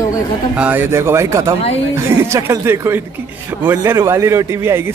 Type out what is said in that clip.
हाँ ये देखो भाई खत्म। शक्ल देखो इनकी, बोल रहे रुमाली रोटी भी आएगी।